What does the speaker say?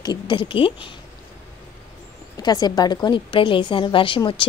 ఇద్దరికి. కాసేపు పడుకొని ఇప్పుడే లేసాను. వర్షం వచ్చి.